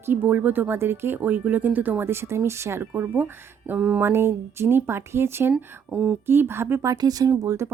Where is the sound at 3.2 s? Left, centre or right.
Centre.